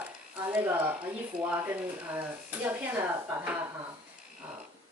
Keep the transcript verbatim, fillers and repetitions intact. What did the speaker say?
啊那个衣服啊跟呃尿片呢，把它啊啊。